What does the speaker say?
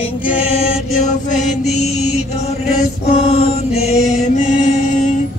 En que te he ofendido, respóndeme.